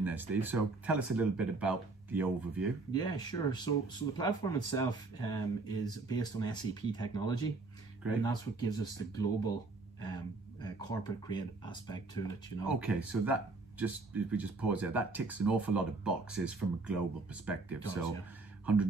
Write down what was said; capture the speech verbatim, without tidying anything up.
There, Steve. So tell us a little bit about the overview. Yeah, sure. So, so the platform itself um, is based on S A P technology. Great. And that's what gives us the global um, uh, corporate grade aspect to it, you know. Okay, so that just, if we just pause there, that ticks an awful lot of boxes from a global perspective. so Does, yeah. hundred